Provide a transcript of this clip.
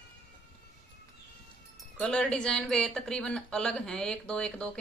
Colour design वे तकरीबन अलग हैं, एक दो एक दो के।